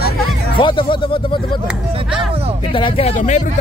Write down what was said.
Foto, foto, foto, foto, foto. Esta es la que la tomé, bruta.